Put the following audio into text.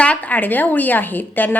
7 आडव्या ओळी आहेत त्यांना.